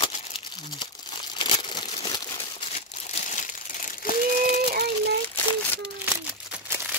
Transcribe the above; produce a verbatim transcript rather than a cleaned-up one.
Mm. Yay! I like this one.